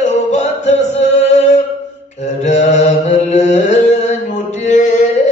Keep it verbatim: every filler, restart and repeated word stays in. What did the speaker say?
ባንተ ስም ቅደምልኝ ውዴ።